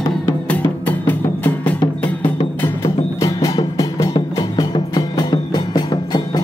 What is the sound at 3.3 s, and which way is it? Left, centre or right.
Music, left.